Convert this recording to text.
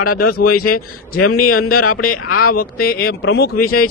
10:30 હોય છે, જેમની અંદર આપણે આ વખતે એ પ્રમુખ વિષય.